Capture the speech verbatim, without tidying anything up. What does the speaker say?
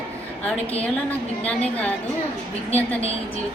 ఆవిడ కేవలం నాకు విజ్ఞానే కాదు, విజ్ఞతని, జీవిత.